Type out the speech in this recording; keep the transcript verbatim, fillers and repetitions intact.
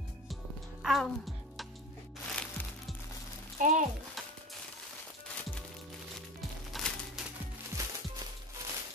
Ow. A.